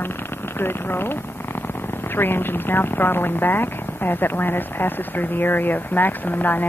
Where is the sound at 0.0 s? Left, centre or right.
Left.